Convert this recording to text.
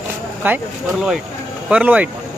काय? Pearl white. Pearl white.